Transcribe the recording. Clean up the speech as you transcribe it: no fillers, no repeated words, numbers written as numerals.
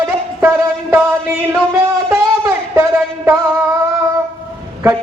చేస్తారంట, నీళ్లు మేత పెట్టరంట.